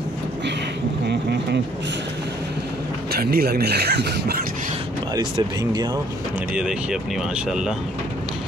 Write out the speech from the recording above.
ठंडी लगने लगा, बारिश से भींग गया हूँ। और ये देखिए अपनी माशाल्लाह।